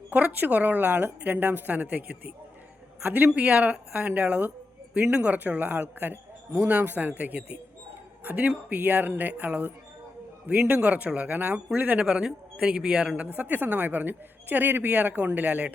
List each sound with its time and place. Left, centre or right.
0.1 s a man's voice: right
4.9 s a man's voice: centre
11.9 s a man's voice: centre; by 15.7 s right